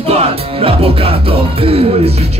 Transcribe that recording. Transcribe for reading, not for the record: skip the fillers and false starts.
Wal na bogato. To jest życie.